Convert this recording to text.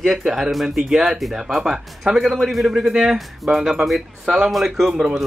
Ke Iron Man 3 tidak apa-apa. Sampai ketemu di video berikutnya. Bang Angga pamit. Assalamualaikum warahmatullahi.